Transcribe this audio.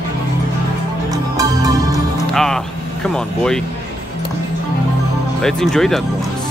Ah, come on, boy. Let's enjoy that bonus.